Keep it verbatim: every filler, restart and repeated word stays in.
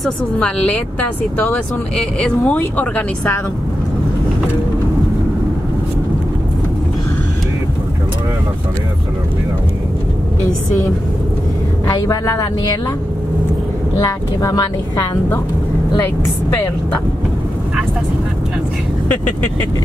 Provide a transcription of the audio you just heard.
Sus maletas y todo, es un, es muy organizado. Sí, porque a la hora de la salida se le olvida a uno. Y sí, ahí va la Daniela, la que va manejando, la experta. Hasta sin.